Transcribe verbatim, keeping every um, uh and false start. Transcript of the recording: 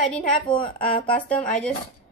I didn't have a uh, custom. I just